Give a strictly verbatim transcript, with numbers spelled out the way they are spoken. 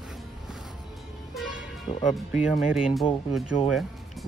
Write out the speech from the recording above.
तो अब भी हमें रेनबो जो है।